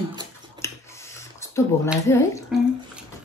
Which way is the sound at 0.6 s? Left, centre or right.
Centre.